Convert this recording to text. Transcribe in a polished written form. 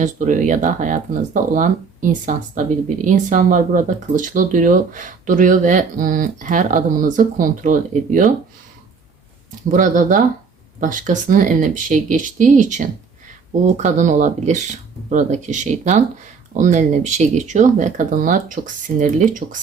Duruyor ya da hayatınızda olan insan, stabil bir insan var burada, kılıçlı duruyor ve her adımınızı kontrol ediyor. Burada da başkasının eline bir şey geçtiği için bu kadın olabilir. Buradaki şeytan onun eline bir şey geçiyor ve kadınlar çok sinirli, çok